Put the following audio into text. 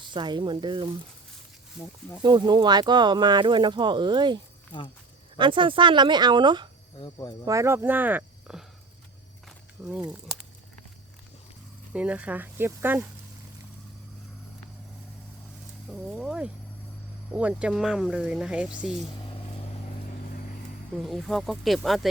ใสเหมือนเดิม มดมด นู่นหนูหวายก็มาด้วยนะพ่อเอ้ย อ้าว อันสั้นๆเราไม่เอาเนาะ เออปล่อยไว้ ไว้รอบหน้า นี่ นี่นะคะ เก็บกัน โอ้ยอ้วนจะมั่มเลยนะคะ FC นี่อีพ่อก็เก็บเอาแต่